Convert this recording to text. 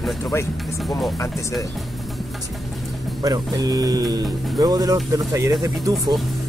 Nuestro país, eso como antecedente. Sí. Bueno, luego de los talleres de Pitufo,